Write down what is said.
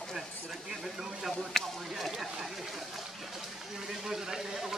រគេដូចចាប់មួយធំមួយខ្ញុំមានមើលទៅ។